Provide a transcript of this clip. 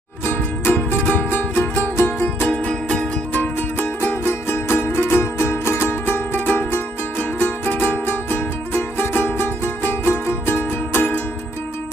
(no speech)